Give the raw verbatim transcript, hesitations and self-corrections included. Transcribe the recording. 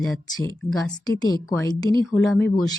যাচ্ছে। গাছটিতে কয়েকদিনই হলো আমি বসিয়ে।